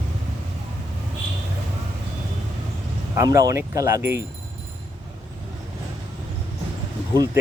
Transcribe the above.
আমরা অনেককাল আগেই ভুলতে।